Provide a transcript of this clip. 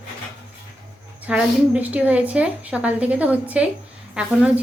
সারাদিন বৃষ্টি হয়েছে, সকাল থেকে তো হচ্ছেই, এখনও।